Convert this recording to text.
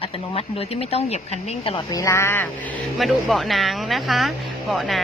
อัตโนมัติโดยที่ไม่ต้องเหยียบคันเร่งตลอดเวลา มาดูเบาะหนังนะคะ เบาะหนัง